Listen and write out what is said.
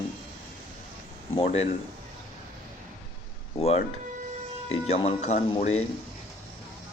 Model word, এই জামাল খান মোড়ে।